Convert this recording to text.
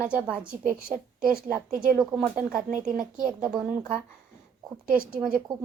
भाजीपेक्षा taste लागते. जे लोक मटण खात नाही ते नक्की एकदा बनवून खा. खूप टेस्टी म्हणजे खूप.